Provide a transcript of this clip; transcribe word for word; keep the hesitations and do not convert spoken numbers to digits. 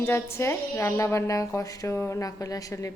যাচ্ছে, রান্না বান্না কষ্ট না করলে আসলে।